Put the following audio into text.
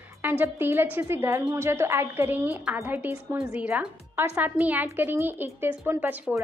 And जब तेल अच्छे से गर्म हो जाए तो ऐड करेंगे आधा टीस्पून ज़ीरा और साथ में ऐड करेंगे 1 टीस्पून पचफोड़न।